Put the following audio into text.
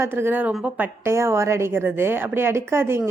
பார்த்துருக்குறேன் ரொம்ப பட்டையாக ஓர அடிக்கிறது. அப்படி அடிக்காதீங்க.